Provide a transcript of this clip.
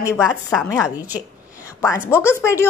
વાત સામે આવી છે. પાંચ બોગસ પેઢીઓ.